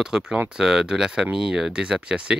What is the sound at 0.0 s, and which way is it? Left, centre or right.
Speech, centre.